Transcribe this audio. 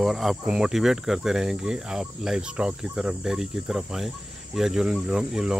और आपको मोटिवेट करते रहेंगे आप लाइव स्टॉक की तरफ, डेयरी की तरफ आएँ या जो।